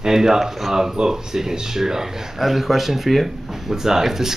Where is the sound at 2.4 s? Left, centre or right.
Centre.